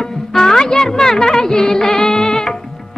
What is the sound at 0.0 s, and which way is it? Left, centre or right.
Music, centre.